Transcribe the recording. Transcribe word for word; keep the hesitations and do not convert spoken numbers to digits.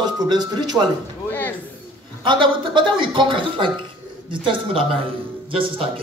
Such problems spiritually. Yes. And then we, but then we conquer, just like the testimony that my dear sister gave.